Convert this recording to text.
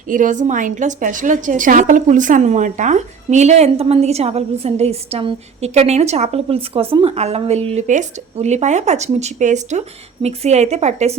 ఈరోజు మా ఇంట్లో స్పెషల్ వచ్చేసి చేపల పులుసు అనమాట. మీలో ఎంతమందికి చేపల పులుసు అంటే ఇష్టం? ఇక్కడ నేను చేపల పులుసు కోసం అల్లం వెల్లుల్లి పేస్ట్, ఉల్లిపాయ, పచ్చిమిర్చి పేస్ట్ మిక్సీ అయితే పట్టేసి.